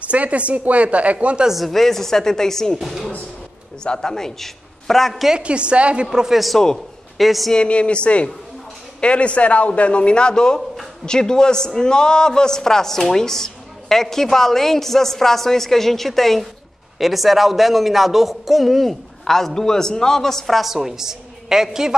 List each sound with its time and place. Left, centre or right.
0.0 s speech: right
1.7 s a woman's voice: centre
2.8 s speech: centre
3.8 s a woman's voice: centre
5.4 s a woman's voice: right
6.1 s a man's voice: centre
7.2 s speech: centre
7.5 s a man's voice: left; by 13.0 s centre
13.1 s a sound: centre
14.0 s a woman's voice: centre
20.7 s a woman's voice: centre